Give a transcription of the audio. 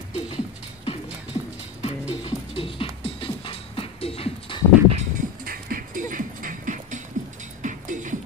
Yeah.